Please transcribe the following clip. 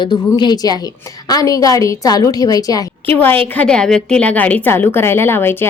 धुवून घ्यायची आहे आणि गाडी चालू ठेवायची आहे किंवा एखाद्या व्यक्तीला गाडी चालू करायला लावायची.